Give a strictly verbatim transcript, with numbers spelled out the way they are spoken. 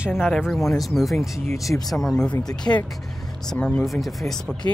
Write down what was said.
Not everyone is moving to YouTube. Some are moving to Kick. Some are moving to Facebook.